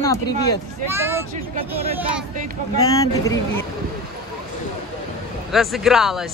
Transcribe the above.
На, привет. Это очередь, которая там стоит пока. Да, привет. Разыгралась.